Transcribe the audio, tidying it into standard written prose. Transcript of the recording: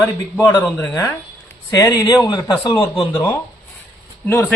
மாதிரி big border வந்துருங்க. சேரீலேயே உங்களுக்கு டசல் ஒர்க் வந்துடும். இன்னொரு.